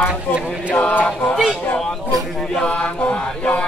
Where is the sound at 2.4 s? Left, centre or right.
Centre.